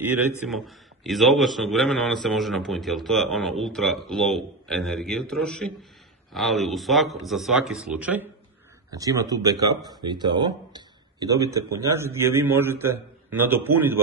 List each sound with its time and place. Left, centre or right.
0.5 s a man's voice: centre